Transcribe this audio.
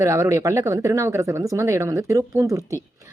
அவருடைய பல்லக்கை வந்து திருநாவுக்கரசர் வந்து சுமந்த இடம் வந்து திருப்பூந்துருத்தி.